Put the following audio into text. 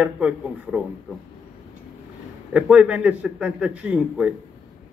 E confronto. E poi venne il 75.